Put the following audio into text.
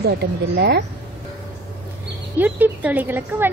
தோட்டம் இதில். யூடியூப் தோழிகளுக்கு.